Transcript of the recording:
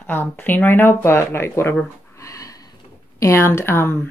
clean right now, but like whatever. And